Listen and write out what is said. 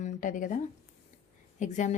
ఉంటుంది కదా, ఎగ్జామ్.